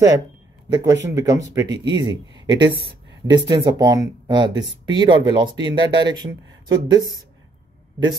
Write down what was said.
The question becomes pretty easy. It is distance upon the speed or velocity in that direction. So this